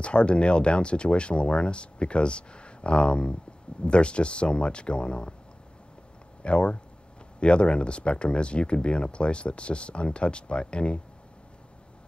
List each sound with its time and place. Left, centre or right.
0.0 s speech: left
6.4 s speech: left